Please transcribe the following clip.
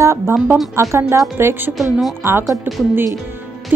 భంభం అఖండ ప్రేక్షకులను ఆకట్టుకుంది.